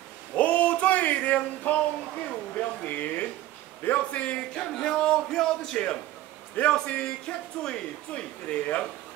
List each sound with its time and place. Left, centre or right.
0.4 s male singing: left
2.5 s speech: left